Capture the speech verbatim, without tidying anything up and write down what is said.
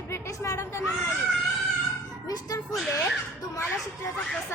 British madam त्यांना म्हणाली, mister फुले, तुम्हाला शिक्षणाचा प्रसार.